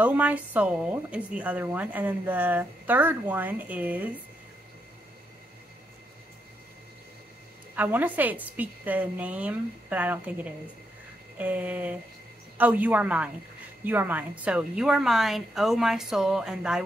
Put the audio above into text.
Oh My Soul is the other one. And then the third one is, I want to say it's Speak the Name, but I don't think it is. Oh, You Are Mine. You Are Mine. So You Are Mine, Oh My Soul, and Thy